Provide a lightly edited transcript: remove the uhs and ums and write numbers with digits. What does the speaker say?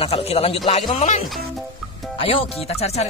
Kalau kita lanjut lagi, teman-teman? Ayo kita cari-cari.